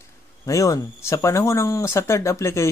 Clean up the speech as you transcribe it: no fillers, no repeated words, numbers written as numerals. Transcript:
Ngayon, sa panahon ng sa third application,